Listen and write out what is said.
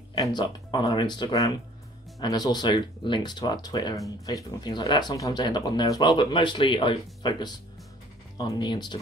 ends up on our Instagram, and there's also links to our Twitter and Facebook and things like that. Sometimes they end up on there as well, but mostly I focus on the Instagram.